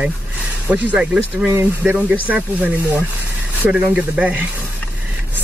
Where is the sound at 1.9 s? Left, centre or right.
Centre.